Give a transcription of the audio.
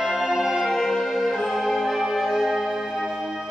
(no speech)